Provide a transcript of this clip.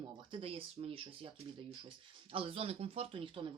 Ти даєш мені щось, я тобі даю щось. Але з зони комфорту ніхто не